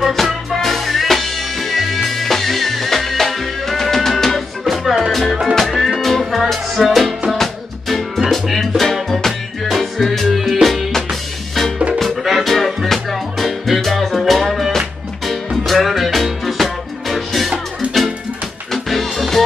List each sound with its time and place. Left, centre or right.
0.1 s music: centre
17.8 s music: right
18.7 s music: centre